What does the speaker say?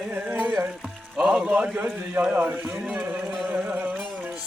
Ağla gözyaşımı.